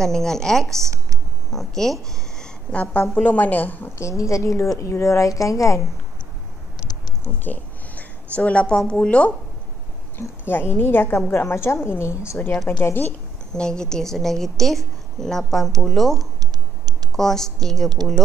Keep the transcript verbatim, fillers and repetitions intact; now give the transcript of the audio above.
Dengan X. Okey. lapan puluh mana? Okey, ini tadi you leraikan kan? Okey. So lapan puluh yang ini dia akan bergerak macam ini. So dia akan jadi negatif. So negatif lapan puluh cos tiga puluh.